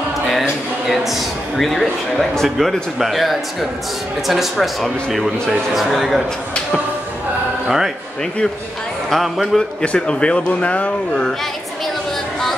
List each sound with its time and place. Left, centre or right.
0.3 s a man's voice: centre
5.8 s a man's voice: centre
7.6 s speech: centre
9.1 s a man's voice: centre
9.8 s speech: centre